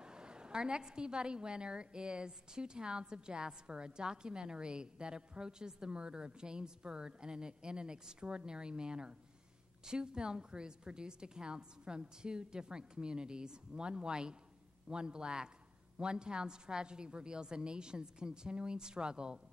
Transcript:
Our next Peabody winner is Two Towns of Jasper, a documentary that approaches the murder of James Byrd in an extraordinary manner. Two film crews produced accounts from two different communities, one white, one black. One town's tragedy reveals a nation's continuing struggle.